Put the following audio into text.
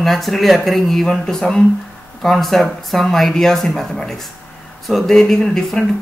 Naturally occurring even to some concept, some ideas in mathematics. So they live in a different